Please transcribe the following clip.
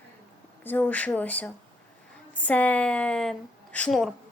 Залишилося. Це шнур.